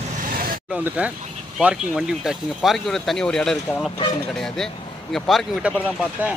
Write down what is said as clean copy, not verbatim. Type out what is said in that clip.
வந்துட்டேன். பார்க்கிங் வண்டி விட்டாச்சு. இங்கே பார்க்கிங்கோட தனியாக ஒரு இடம் இருக்குது, அதனால் பிரச்சனை கிடையாது. இங்கே பார்க்கிங் விட்டப்பறம் தான் பார்த்தேன்.